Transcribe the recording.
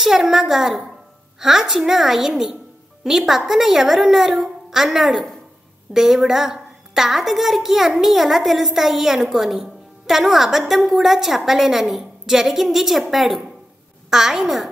శర్మ గారు, హా చిన్న అయింది, నీ పక్కన ఎవరున్నారు అన్నాడు. దేవుడా, తాతగారికి అన్నీ ఎలా తెలుస్తాయి అనుకోని తను అబద్ధం కూడా చెప్పలేనని జరిగింది చెప్పాడు. ఆయన.